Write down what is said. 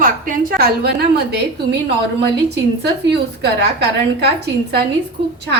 वाकट्यांच्या कालवणामध्ये तुम्ही normally चिंचच use करा, कारण का चिंचानीच खूप छान.